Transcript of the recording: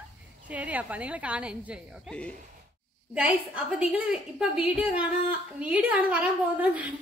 ശരി, അപ്പൊ നിങ്ങൾ കാണാൻ എൻജോയ് ചെയ്യും. ഓക്കെ ഗൈസ്, അപ്പൊ നിങ്ങൾ ഇപ്പൊ വീഡിയോ ആണ് വരാൻ പോകുന്നതെന്നാണ്.